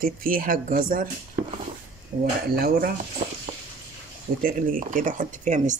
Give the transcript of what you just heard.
حطيت فيها الجزر وورق لورا وتغلي كده، أحط فيها.